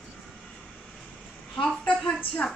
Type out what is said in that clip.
হাফটা থাকছে।